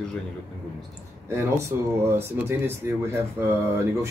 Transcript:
Поддержания летной годности. And also, simultaneously, we have negotiated.